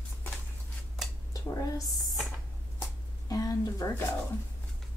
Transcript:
Taurus, and Virgo.